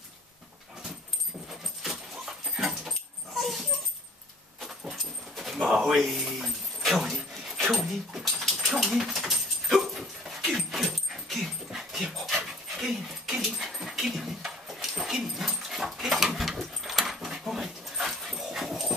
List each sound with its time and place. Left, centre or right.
1.5 s dog: centre
4.6 s keys jangling: centre
5.3 s pigeon: centre
5.7 s dog: centre